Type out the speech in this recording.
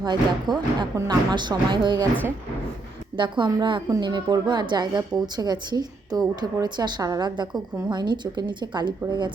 ভাই দেখো এখন নামার সময় হয়ে গেছে। দেখো আমরা এখন নেমে পড়বো আর জায়গায় পৌঁছে গেছি, তো উঠে পড়েছি। আর সারা রাত দেখো ঘুম হয়নি, চোখের নিচে কালি পড়ে গেছে।